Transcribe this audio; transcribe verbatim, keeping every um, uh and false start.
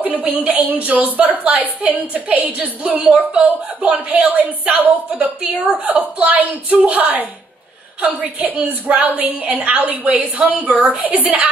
Winged angels, butterflies pinned to pages, blue morpho, gone pale and sallow for the fear of flying too high. Hungry kittens growling in alleyways, hunger is an